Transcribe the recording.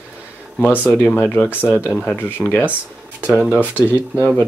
More sodium hydroxide and hydrogen gas. Turned off the heat now, but